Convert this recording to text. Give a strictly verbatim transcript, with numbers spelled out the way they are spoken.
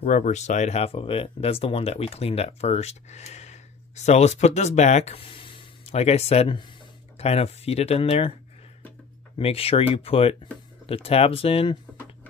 Rubber side half of it. That's the one that we cleaned at first. So let's put this back. Like I said, kind of feed it in there. Make sure you put the tabs in.